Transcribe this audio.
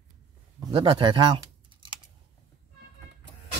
Rất là thể thao.